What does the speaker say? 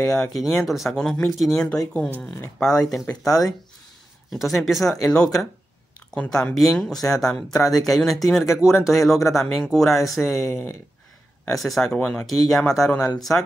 Pega 500, le sacó unos 1500 ahí con espada y tempestades. Entonces empieza el Ocra con también, o sea, tras de que hay un steamer que cura, entonces el Ocra también cura a ese sacro. Bueno, aquí ya mataron al sacro.